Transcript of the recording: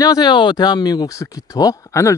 안녕하세요. 대한민국 스키투어 아놀드.